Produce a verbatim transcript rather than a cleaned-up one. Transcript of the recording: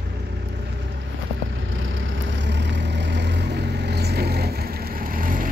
(no speech)